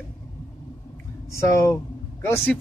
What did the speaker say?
So go see.